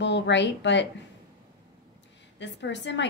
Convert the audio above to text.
right? But this person might